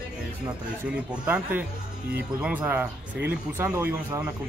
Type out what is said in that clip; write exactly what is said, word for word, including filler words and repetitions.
Es una tradición importante y pues vamos a seguir impulsando. Hoy vamos a dar una